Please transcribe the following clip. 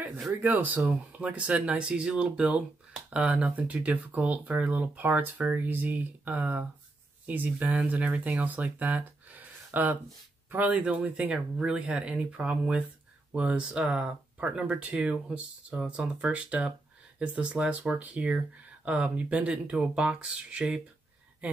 All right, there we go. So, like I said, nice, easy little build. Nothing too difficult, very little parts, very easy, easy bends and everything else like that. Probably the only thing I really had any problem with was part number 2. So it's on the first step. It's this last work here. You bend it into a box shape.